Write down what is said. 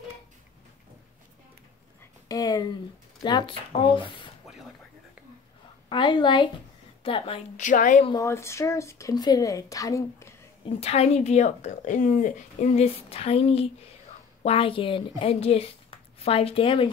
And that's all. What do you like about your deck? I like that my giant monsters can fit in a tiny vehicle in this tiny wagon and just 5 damage.